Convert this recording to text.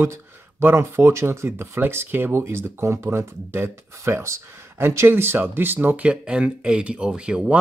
But unfortunately, the flex cable is the component that fails. And check this out, this Nokia N80 over here.